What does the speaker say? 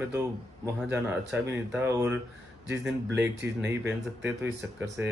तो वहाँ जाना अच्छा भी नहीं था, और जिस दिन ब्लैक चीज़ नहीं पहन सकते तो इस चक्कर से।